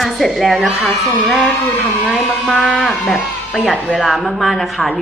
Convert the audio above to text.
เสร็จแล้วนะคะทรงแรกคือทำง่ายมากๆ แบบประหยัดเวลามากๆนะคะ